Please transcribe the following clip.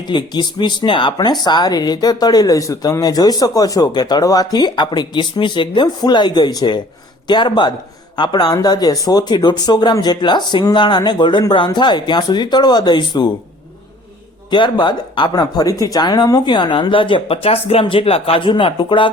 જેટલી કિસમિસને આપણે સારી રીતે તળી લઈશું. તમે જોઈ શકો છો કે તળવાથી આપણી કિસમિસ એકદમ ફૂલાઈ ગઈ છે. ત્યારબાદ આપણા અંદાજે 100થી 150 ગ્રામ જેટલા સિંગદાણાને ગોલ્ડન બ્રાઉન થાય ત્યાં સુધી તળવા દઈશું. ત્યારબાદ આપણે ફરીથી ચાયણા મૂકી અને અંદાજે 50 ગ્રામ જેટલા કાજુના ટુકડા.